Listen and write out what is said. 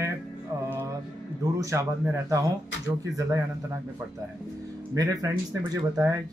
मैं डूरू शाहबाद में रहता हूँ, जो कि ज़िला अनंतनाग में पड़ता है। मेरे फ्रेंड्स ने मुझे बताया।